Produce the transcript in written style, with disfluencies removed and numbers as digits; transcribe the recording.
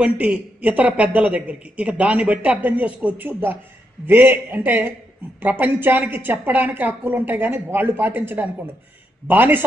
ఇతర పెద్దల దగ్గరికి. ఇక దాన్ని బట్టి అర్థం చేసుకోవచ్చు. వే అంటే ప్రపంచానికి చెప్పడానికి హక్కులు ఉంటాయి కానీ వాళ్ళు పాటించడానికి ఉండదు. బానిస.